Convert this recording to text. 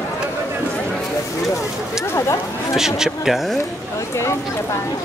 Fish and chip guy. Okay, bye-bye.